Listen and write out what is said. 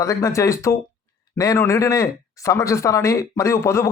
ప్రతిజ్ఞ చేయిస్తూ నేను నీటిని సంరక్షిస్తానని మరియు పొదుపు.